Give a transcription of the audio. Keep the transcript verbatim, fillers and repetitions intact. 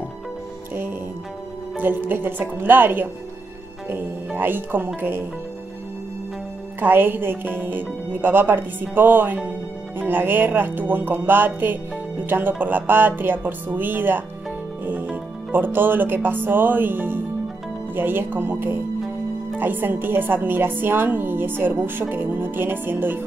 Eh, del, desde el secundario, eh, ahí como que caes de que mi papá participó en, en la guerra, estuvo en combate, luchando por la patria, por su vida, eh, por todo lo que pasó y, y ahí es como que ahí sentís esa admiración y ese orgullo que uno tiene siendo hijo.